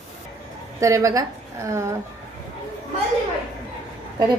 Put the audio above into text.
तर हे बघा, तर हे.